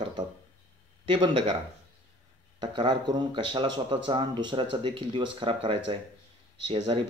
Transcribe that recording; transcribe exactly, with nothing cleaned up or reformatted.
करतात, ते बंद करा. तक्रार करून कशाला स्वतःचा आणि दुसऱ्याचा देखील दिवस खराब करायचा आहे. शेजारी.